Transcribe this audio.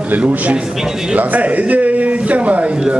Le luci, Chiama il.